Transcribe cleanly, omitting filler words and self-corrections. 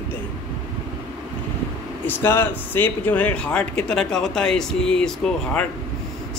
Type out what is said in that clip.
हैं। इसका शेप जो है हार्ट की तरह का होता है, इसलिए इसको हार्ट।